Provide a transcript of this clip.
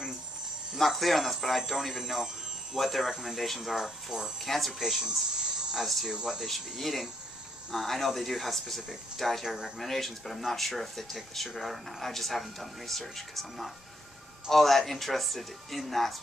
I'm not clear on this, but I don't even know what their recommendations are for cancer patients as to what they should be eating. I know they do have specific dietary recommendations, but I'm not sure if they take the sugar out or not. I just haven't done the research because I'm not all that interested in that.